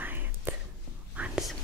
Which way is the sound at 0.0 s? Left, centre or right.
Centre.